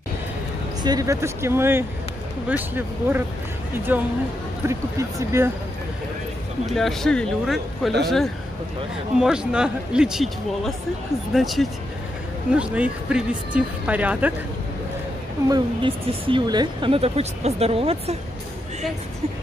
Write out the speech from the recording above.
Все, ребятушки, мы вышли в город, идем прикупить себе для шевелюры, коль уже можно лечить волосы, значит, нужно их привести в порядок. Мы вместе с Юлей, она так хочет поздороваться.